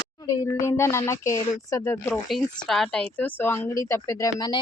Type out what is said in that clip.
ನೋಡಿ, ಇಲ್ಲಿಂದ ನನ್ನ ಕೆಲಸದ ರೊಟೀನ್ ಸ್ಟಾರ್ಟ್ ಆಯಿತು. ಸೊ ಅಂಗಡಿ ತಪ್ಪಿದ್ರೆ ಮನೆ.